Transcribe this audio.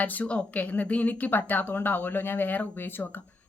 Okay, എന്നിട്ട് എനിക്ക് പറ്റാത്തതുകൊണ്ടാവുമല്ലോ, ഞാൻ വേറെ ഉപയോഗിച്ച് നോക്കാം.